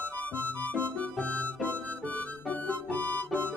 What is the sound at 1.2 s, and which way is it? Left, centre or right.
Harmonica, left.